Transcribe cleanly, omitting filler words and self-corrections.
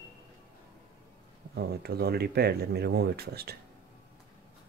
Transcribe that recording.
Oh, it was already paired. Let me remove it first.